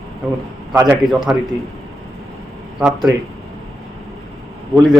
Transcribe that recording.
এবং রাজাকে যথারীতি রাত্রে বলি।